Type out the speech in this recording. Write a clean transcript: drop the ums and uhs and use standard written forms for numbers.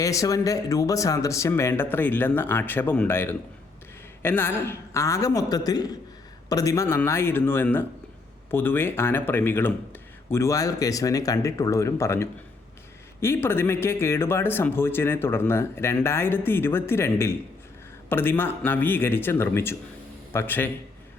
കേശവന്റെ രൂപസാദൃശ്യം വേണ്ടത്ര ഇല്ലെന്ന് ആക്ഷേപമുണ്ടായിരുന്നു. എന്നാൽ ആകെ മൊത്തത്തിൽ പ്രതിമ നന്നായിരുന്നു എന്ന് പൊതുവെ ആനപ്രേമികളും ഗുരുവായൂർ കേശവനെ കണ്ടിട്ടുള്ളവരും പറഞ്ഞു. ഈ പ്രതിമയ്ക്ക് കേടുപാട് സംഭവിച്ചതിനെ തുടർന്ന് 2022 പ്രതിമ നവീകരിച്ച് നിർമ്മിച്ചു. പക്ഷേ